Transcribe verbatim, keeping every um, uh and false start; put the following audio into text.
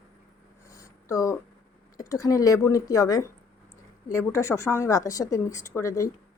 তো একটুখানি লেবু নিতে হবে। লেবুটা সবসময় আমি ভাতের সাথে মিক্সড করে দিই।